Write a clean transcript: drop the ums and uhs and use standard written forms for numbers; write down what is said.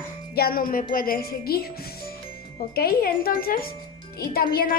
ya no me puede seguir. Ok, entonces, y también.